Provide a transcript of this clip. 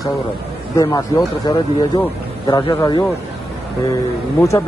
Demasiado troceadoras, diría yo, gracias a Dios. Muchas